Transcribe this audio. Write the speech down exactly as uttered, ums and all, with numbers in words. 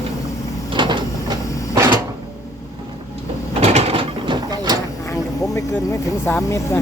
ใกล้นะห่างจากผมไม่เกินไม่ถึงสามเมตรนะ